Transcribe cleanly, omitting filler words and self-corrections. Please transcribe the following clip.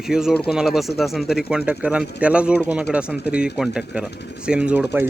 हे जोड कोणाला बसत असेल तरी कॉन्टॅक्ट करा आणि त्याला जोड कोणाकडे असेल तरी कॉन्टॅक्ट करा. सेम जोड पाहिजे.